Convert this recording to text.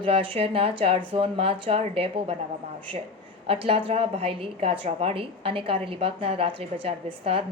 વડોદરા શહેરના ચાર ઝોનમાં ચાર ડેપો બનાવવામાં આવશે. અટલાદરા, ભાયલી, ગાજરાવાડી અને કારેલીબાગના રાત્રિ બજાર વિસ્તારને.